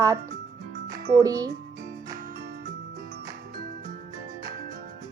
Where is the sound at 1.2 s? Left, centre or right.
Centre.